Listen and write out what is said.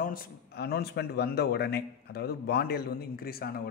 Announcement வந்த உடனே, அதாவது பாண்ட் yield வந்து இன்க்ரீஸ் ஆன.